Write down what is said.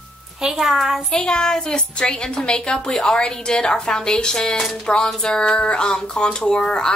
Hey guys, we are straight into makeup. We already did our foundation, bronzer, contour,